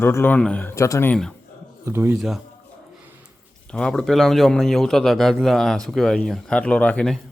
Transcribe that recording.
રોટલો ને ચટણી ને બધું ઈ જ. હવે આપણે પહેલાં આમ જો હમણાં અહીંયા ઉતરતા ગાદલા, આ શું કહેવાય, અહીંયા ખાટલો રાખીને.